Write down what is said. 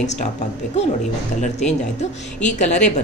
Stop ಆಗಬೇಕು. ನೋಡಿ, ಇವಾಗ ಕಲರ್ ಚೇಂಜ್ ಆಯಿತು. ಈ ಕಲರೇ.